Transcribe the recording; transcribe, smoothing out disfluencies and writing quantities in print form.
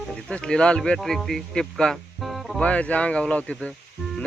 ती तसली लाल बॅटरी, ती टिपका बायाच्या अंगावर लावते तर.